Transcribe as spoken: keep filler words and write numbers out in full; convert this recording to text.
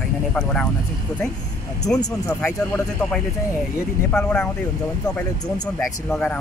छैन नेपालबाट आउन चाहिँ को चाहिँ जोन्सन छ। फाइजरबाट चाहिँ तपाईँले चाहिँ यदि नेपालबाट आउँदै हुन्छ भने तपाईँले जोन्सन भ्याक्सिन लगाएर।